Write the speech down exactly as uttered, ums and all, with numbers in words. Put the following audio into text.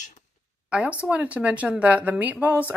I also wanted to mention that the meatballs